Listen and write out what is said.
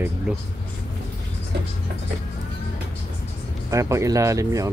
Blue. Kaya pang ilalim niya.